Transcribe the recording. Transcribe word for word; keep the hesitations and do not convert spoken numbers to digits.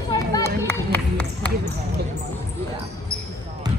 Give it.